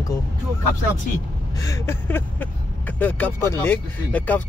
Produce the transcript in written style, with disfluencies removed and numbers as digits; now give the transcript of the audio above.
Two cups of tea. Cup's got leg. The cup's.